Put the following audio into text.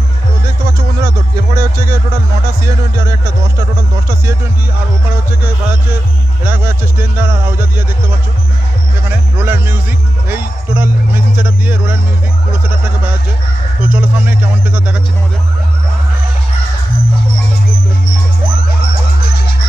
তো দেখতে পাচ্ছ বন্ধুরা, তো এরপরে হচ্ছে গিয়ে টোটাল 9টা CA20 আর একটা 10টা, টোটাল 10টা CA20। আর ওপারে হচ্ছে গিয়ে বাজাচ্ছে, র্যাক বাজাচ্ছে স্টেন্ডার আর আউজা দিয়ে, দেখতে পাচ্ছ এখানে রোল্যান্ড মিউজিক। এই total machine set দিয়ে রোল্যান্ড মিউজিক পুরো সেট আপটাকে বাজাচ্ছে। তো চলো সামনে কেমন প্রেসার দেখাচ্ছি তোমাদের।